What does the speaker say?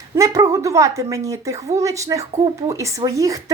Не прогодувати мені тих вуличних купу і своїх.